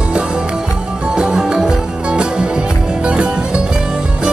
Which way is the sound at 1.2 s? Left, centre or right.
Centre.